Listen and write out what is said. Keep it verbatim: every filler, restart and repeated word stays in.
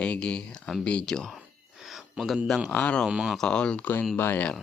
Maigi ang video. Magandang araw, mga ka-old coin buyer.